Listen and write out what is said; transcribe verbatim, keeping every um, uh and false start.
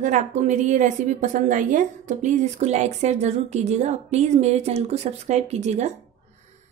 अगर आपको मेरी ये रेसिपी पसंद आई है तो प्लीज़ इसको लाइक शेयर ज़रूर कीजिएगा और प्लीज़ मेरे चैनल को सब्सक्राइब कीजिएगा।